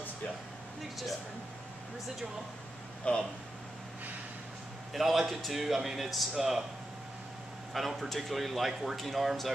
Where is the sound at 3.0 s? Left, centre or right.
Left.